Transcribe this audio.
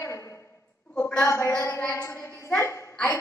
Koppal, Ballari, Raichur, it is an